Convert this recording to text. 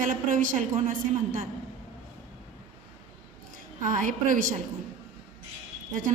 त्याला प्रविशाल कोन असे म्हणतात. हा आहे प्रविशाल कोन. त्याच्या.